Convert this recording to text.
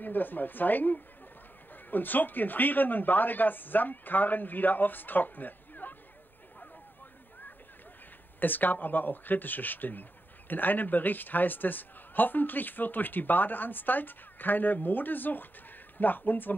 Ihnen das mal zeigen. Und zog den frierenden Badegast samt Karren wieder aufs Trockene. Es gab aber auch kritische Stimmen. In einem Bericht heißt es, hoffentlich wird durch die Badeanstalt keine Modesucht nach unserem